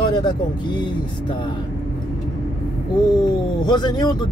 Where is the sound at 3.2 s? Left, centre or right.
Centre.